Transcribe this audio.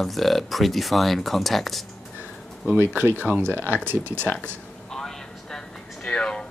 The predefined contact. When we click on the active detect, I am standing still.